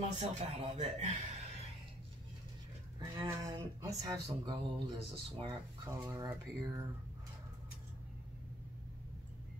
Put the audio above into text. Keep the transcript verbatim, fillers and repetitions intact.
Myself out of it. And let's have some gold as a swap color up here.